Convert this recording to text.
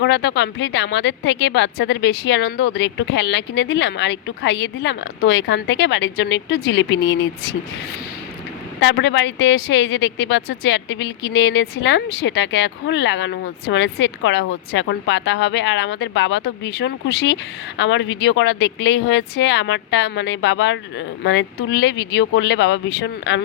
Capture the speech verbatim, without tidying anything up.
ঘোরা তো কমপ্লিট। আমাদের থেকে বাচ্চাদের বেশি আনন্দ, ওদের একটু খেলনা কিনে দিলাম আর একটু খাইয়ে দিলাম। তো এখান থেকে বাড়ির জন্য একটু জিলিপি নিয়ে নিচ্ছি। তারপরে বাড়িতে এসে এই যে দেখতে পাচ্ছ চেয়ার টেবিল কিনে এনেছিলাম, সেটাকে এখন লাগানো হচ্ছে, মানে সেট করা হচ্ছে, এখন পাতা হবে। আর আমাদের বাবা তো ভীষণ খুশি, আমার ভিডিও করা দেখলেই হয়েছে। আমারটা মানে বাবার মানে তুললে ভিডিও করলে বাবা ভীষণ আনন্দ।